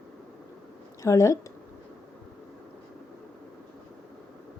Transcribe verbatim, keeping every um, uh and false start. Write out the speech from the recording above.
हळद.